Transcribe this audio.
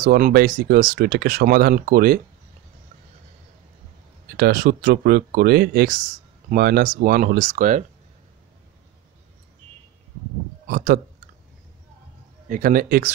One by x equals to, এটাকে সমাধান করে, এটা সূত্র প্রয়োগ করে x minus one whole square, অর্থাৎ এখানে এক্স।